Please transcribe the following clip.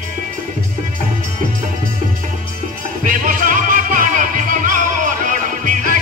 ପ୍ରେମ ସମର୍ପଣ ଜୀବନ।